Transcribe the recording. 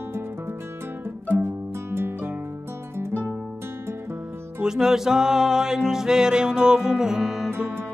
Os meus olhos verem um novo mundo.